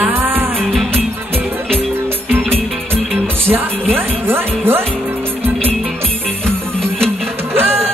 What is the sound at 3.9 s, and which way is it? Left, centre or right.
Speech, right.